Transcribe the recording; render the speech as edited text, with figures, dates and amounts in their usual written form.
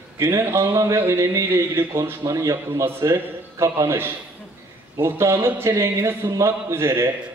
Günün anlam ve önemiyle ilgili konuşmanın yapılması, kapanış. Muhtarlık çelengini sunmak üzere.